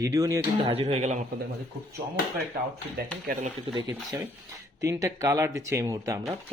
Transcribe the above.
Video নিয়ে কিন্তু হাজির হয়ে গেলাম আপনাদের মাঝে। খুব চমৎকার একটা আউটফিট দেখেন, ক্যাটালগ একটু দেখিয়ে দিচ্ছি আমি। তিনটা কালার দিচ্ছি এই মুহূর্তে আমরা।